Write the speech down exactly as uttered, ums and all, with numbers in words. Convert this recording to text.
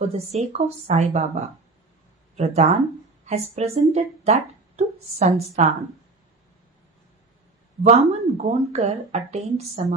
For the sake of Sai Baba. Pradhan has presented that to Sansthan. Vaman Gondkar attained Samadhi.